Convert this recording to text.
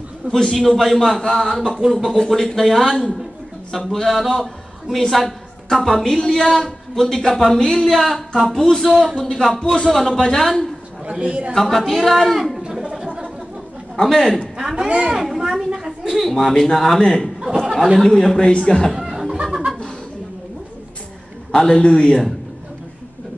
Kung sino ba yung mga makukulit na yan. Sa, ano, minsan, kapamilya, kundi kapamilya, kapuso, kundi kapuso, ano pa dyan? Kapatiran. Amen. Amen. Umamin na kasi. Umamin na, amen. Hallelujah, praise God. Hallelujah.